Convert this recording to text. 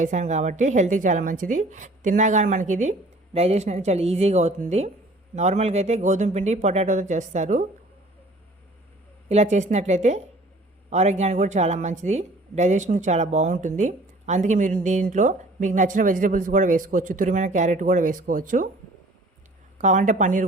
వేసాను కాబట్టి హెల్త్కి చాలా మంచిది. తిన్నా కానీ మనకి ఇది డైజెషన్ అనేది చాలా ఈజీగా అవుతుంది. నార్మల్గా అయితే గోధుమ పిండి పొటాటోతో చేస్తారు. ఇలా చేసినట్లయితే ఆరోగ్యానికి కూడా చాలా మంచిది, డైజెషన్ చాలా బాగుంటుంది. అందుకే మీరు దీంట్లో మీకు నచ్చిన వెజిటబుల్స్ కూడా వేసుకోవచ్చు, తురిమైన క్యారెట్ కూడా వేసుకోవచ్చు, కావాలంటే పన్నీర్.